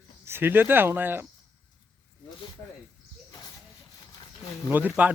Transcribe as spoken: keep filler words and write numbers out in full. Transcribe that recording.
ছিলে তো এখন নদীর পাড়।